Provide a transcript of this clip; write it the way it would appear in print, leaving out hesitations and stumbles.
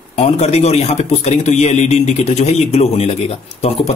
On कर देंगे और यहाँ पे पुश करेंगे तो ये एलईडी इंडिकेटर जो है ये ग्लो होने लगेगा। तो हमको पता